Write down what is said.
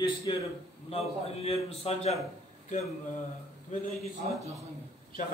Ескеріп, мынау інілеріміз Санжар, кім еді әкесі? Жахангир.